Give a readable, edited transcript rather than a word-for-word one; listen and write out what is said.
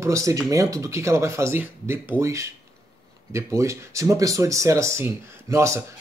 Procedimento do que ela vai fazer depois. Depois, se uma pessoa disser assim, nossa,